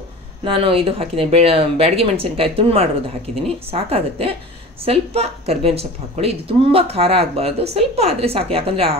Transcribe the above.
ನಾನು ಇದು ಹಾಕಿದ್ದೀನಿ, ಬ್ಯಾಡಗಿ ಮೆಣಸಿನ್ಕಾಯಿ ತುಂಡು ಮಾಡಿರೋದು ಹಾಕಿದ್ದೀನಿ, ಸಾಕಾಗುತ್ತೆ. ಸ್ವಲ್ಪ ಕರ್ಬೇವಿನ ಸೊಪ್ಪು ಹಾಕ್ಕೊಳ್ಳಿ. ಇದು ತುಂಬ ಖಾರ ಆಗಬಾರ್ದು, ಸ್ವಲ್ಪ ಆದರೆ ಸಾಕು. ಯಾಕಂದರೆ.